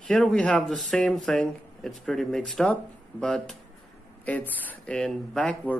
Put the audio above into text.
Here we have the same thing. It's pretty mixed up, but it's in backward.